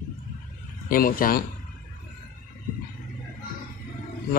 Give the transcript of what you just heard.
Neo màu trắng.